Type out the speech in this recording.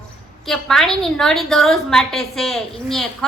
કે પાણીની નળી દરરોજ માટે છે. એને.